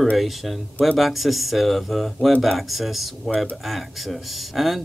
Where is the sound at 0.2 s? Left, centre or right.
Centre.